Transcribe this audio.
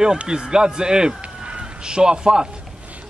היום פסגת זאב, שועפאט.